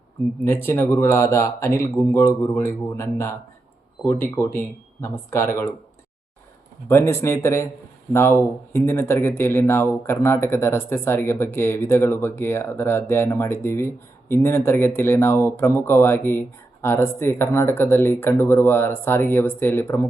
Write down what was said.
ನೆಚ್ಚಿನ ಗುರುಗಳಾದ ಅನಿಲ್ ಗುಂಗೋಳ ಗುರುಗಳಿಗೂ ನನ್ನ ಕೋಟಿ ಕೋಟಿ ನಮಸ್ಕಾರಗಳು. ಬನ್ನಿ ಸ್ನೇಹಿತರೆ, ನಾವು ಹಿಂದಿನ ತರಗತಿಯಲ್ಲಿ ನಾವು ಕರ್ನಾಟಕದ ರಸ್ತೆ ಸಾರಿಗೆ ಬಗ್ಗೆ, ವಿಧಗಳ ಬಗ್ಗೆ ಅದರ ಅಧ್ಯಯನ ಮಾಡಿದ್ದೀವಿ. ಇಂದಿನ ತರಗತಿಯಲ್ಲಿ ನಾವು ಪ್ರಮುಖವಾಗಿ ಆ ರಸ್ತೆ ಕರ್ನಾಟಕದಲ್ಲಿ ಕಂಡುಬರುವ ಸಾರಿಗೆ ವ್ಯವಸ್ಥೆಯಲ್ಲಿ ಪ್ರಮುಖ.